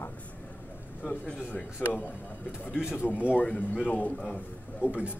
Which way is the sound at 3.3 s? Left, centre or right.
Left.